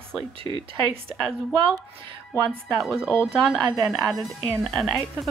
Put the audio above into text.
To taste as well. Once that was all done, I then added in an eighth of a